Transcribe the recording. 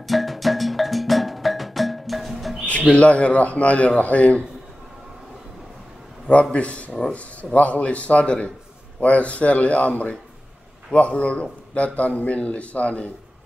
Bismillahirrahmanirrahim. Rabbi shrah li sadri wa yassir li amri wahlul 'uqdatan min lisani.